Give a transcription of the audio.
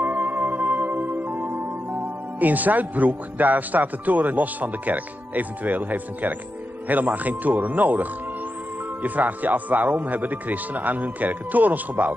In Zuidbroek, daar staat de toren los van de kerk. Eventueel heeft een kerk helemaal geen toren nodig. Je vraagt je af waarom hebben de christenen aan hun kerken torens gebouwd.